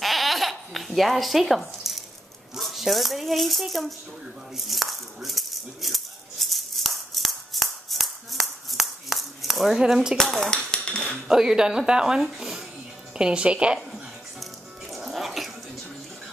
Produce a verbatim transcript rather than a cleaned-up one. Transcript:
Yeah, shake 'em. Show everybody how you shake 'em. Or hit 'em together. Oh, you're done with that one? Can you shake it?